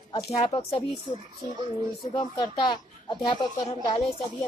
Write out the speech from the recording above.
अध्यापक सभी सुगमकर्ता अध्यापक पर हम डालें, सभी।